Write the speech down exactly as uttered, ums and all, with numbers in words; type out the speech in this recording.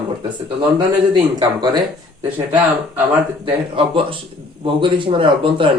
করতেছে। তো লন্ডনে যদি ইনকাম করে, তো সেটা আমার ভৌগোলিক সীমানার অভ্যন্তরে।